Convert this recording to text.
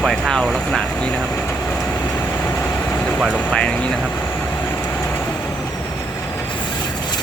ปล่อยข้าวลักษณะนี้นะครับ จะปล่อยลงไปอย่างนี้นะครับ